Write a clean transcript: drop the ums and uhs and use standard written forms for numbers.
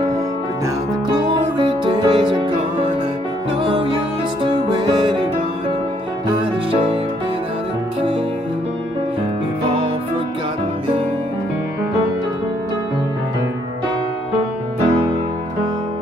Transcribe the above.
But now the glory days are gone, I'm no use to anyone. Out of shape and out of key, they've all forgotten me.